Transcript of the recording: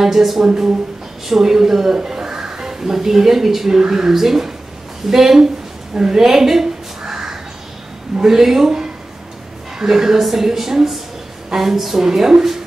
I just want to show you the material which we will be using. Then red, blue litmus solutions and sodium.